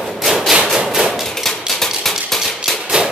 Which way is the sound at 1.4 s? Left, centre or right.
Centre.